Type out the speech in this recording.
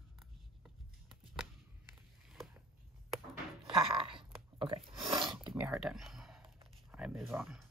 Ha ha. Okay, give me a hard time. I move on.